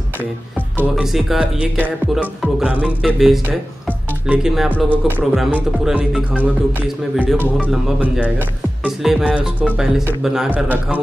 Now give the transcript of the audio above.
सकते हैं। तो इसी का ये क्या है, पूरा प्रोग्रामिंग पे बेस्ड है, लेकिन मैं आप लोगों को प्रोग्रामिंग तो पूरा नहीं दिखाऊंगा क्योंकि इसमें वीडियो बहुत लंबा बन जाएगा, इसलिए मैं उसको पहले से बना कर रखा हूँ।